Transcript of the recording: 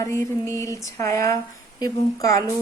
নীল ছায়া এবং কালো।